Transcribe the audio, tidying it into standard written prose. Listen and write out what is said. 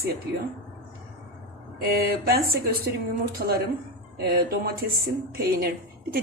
Yapıyor. Ben size göstereyim yumurtalarım, domatesim, peynir. Bir de